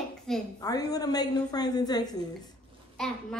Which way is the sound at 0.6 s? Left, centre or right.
Centre.